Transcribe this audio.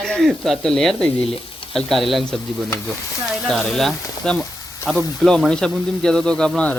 તો આ તો લેર થઈ ગઈ લે. હાલ કારેલાની સબ્જી બને જો. કારેલા આપણે પેલો મનીષા બુંદી કહેતો હતો કે આપણા.